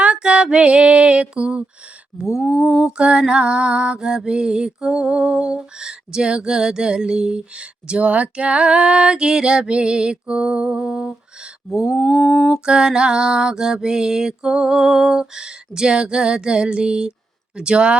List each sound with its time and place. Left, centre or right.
0.0 s music: centre
2.1 s mantra: centre
2.4 s a sound: centre
2.6 s mantra: centre
12.0 s a sound: left
12.6 s mantra: centre
17.6 s speech: centre